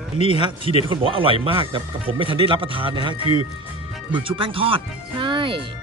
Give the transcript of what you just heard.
นี่ฮะทีเด็ดที่คนบอกว่าอร่อยมากแต่กับผมไม่ทันได้รับประทานนะฮะคือ หมึกชุบแป้งทอด ใช่